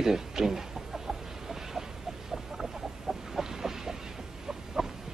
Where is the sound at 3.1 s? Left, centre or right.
Centre.